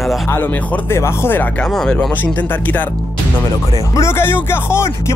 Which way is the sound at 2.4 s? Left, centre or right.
Left.